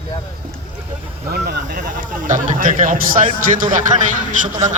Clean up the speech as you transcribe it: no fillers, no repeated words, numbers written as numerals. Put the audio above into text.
ডান দিক থেকে অফসাইড যেহেতু রাখা নেই, সুতরাং।